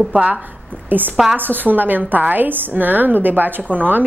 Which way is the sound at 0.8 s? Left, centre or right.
Right.